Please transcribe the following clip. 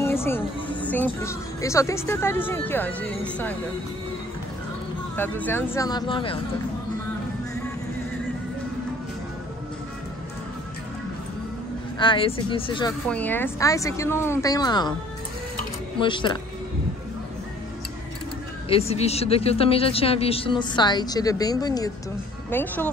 Assim, simples. E só tem esse detalhezinho aqui, ó, de miçanga. Tá R$ 219,90. Ah, esse aqui você já conhece. Ah, esse aqui não tem lá, ó. Vou mostrar. Esse vestido aqui eu também já tinha visto no site. Ele é bem bonito. Bem estilo